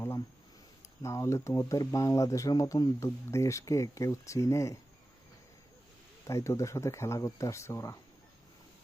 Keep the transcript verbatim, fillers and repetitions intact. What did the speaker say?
হলাম, না হলে তোমাদের বাংলাদেশের মতন দেশকে কেউ চিনে? তাই তোদের সাথে খেলা করতে আসছে ওরা।